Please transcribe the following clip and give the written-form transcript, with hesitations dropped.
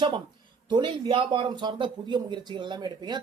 ரிஷபம், தொழில் வியாபாரம் சார்ந்த புதிய முயற்சிகள் எல்லாமே எடுப்பீங்க.